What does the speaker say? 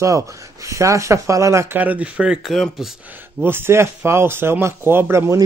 Pessoal, Sasha fala na cara de Fer Campos, você é falsa, é uma cobra.